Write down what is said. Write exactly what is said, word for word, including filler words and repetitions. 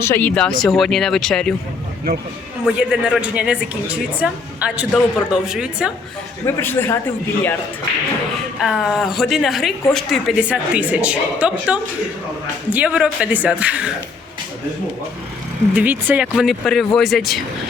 Наша їда сьогодні на вечерю. Моє день народження не закінчується, а чудово продовжується. Ми прийшли грати в більярд. А, година гри коштує п'ятдесят тисяч, тобто євро п'ятдесят. Дивіться, як вони перевозять.